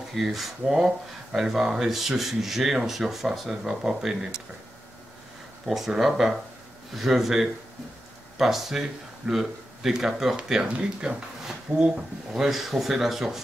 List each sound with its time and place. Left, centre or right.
0.1 s speech: centre
5.7 s speech: centre
12.4 s speech: centre